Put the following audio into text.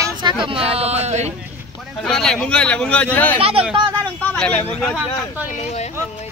Xác cầm ấy. Lẻ một người, lẻ một người chị ơi. Ra đường to, ra đường to bạn. Lẻ một người chị ơi.